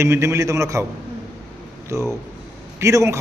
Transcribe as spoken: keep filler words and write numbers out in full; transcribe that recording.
Mid day মিলই তোমরা খাও, তো কীরকম?